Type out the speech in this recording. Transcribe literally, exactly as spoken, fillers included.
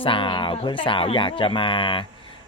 สาวเพื่อนสาวอยากจะมา